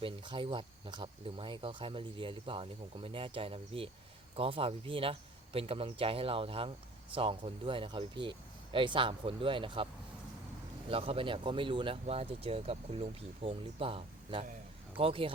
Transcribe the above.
เป็นไข้หวัดนะครับ หรือไม่ก็ไข้มาลาเรียหรือเปล่าอันนี้ผมก็ไม่แน่ใจนะพี่ๆก็ฝากพี่ๆนะ เป็นกำลังใจให้เราทั้งสองคนด้วยนะครับพี่ๆเอ้ยสามคนด้วยนะครับ เราเข้าไปเนี่ยก็ไม่รู้นะว่าจะเจอกับคุณลุงผีโพงหรือเปล่านะ ก็โอเค